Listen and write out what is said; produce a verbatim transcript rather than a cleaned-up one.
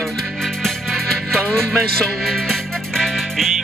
For my soul.